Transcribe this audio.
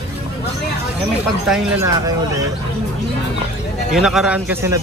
Ay, may pag tayong lalaki ulit. Yung nakaraan kasi na.